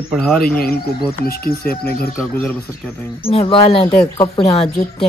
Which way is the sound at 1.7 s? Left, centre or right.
Left.